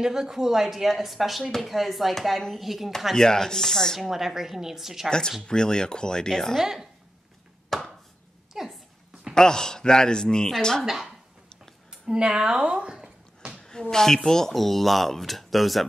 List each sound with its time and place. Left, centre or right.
0.0 s speech: centre
3.2 s speech: centre
4.0 s speech: centre
5.5 s speech: left
6.6 s speech: centre
7.7 s chopping: centre
8.5 s a sound: centre
9.3 s speech: left
10.8 s speech: centre
12.1 s speech: right
13.6 s speech: left; by 15.9 s centre